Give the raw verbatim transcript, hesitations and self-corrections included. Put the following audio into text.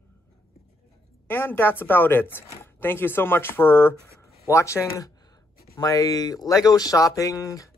And that's about it. Thank you so much for watching my Lego shopping.